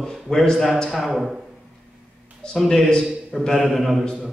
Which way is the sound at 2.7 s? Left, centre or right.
Centre.